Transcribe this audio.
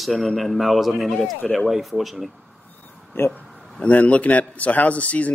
And Mel was on the end of it to put it away, fortunately. Yep. And then looking at, so how's the season